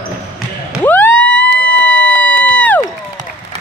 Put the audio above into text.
Woo!